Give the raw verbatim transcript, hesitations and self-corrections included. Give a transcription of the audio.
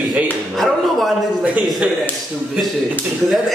Be hating, bro. I don't know why niggas like to say that stupid shit. Cause at the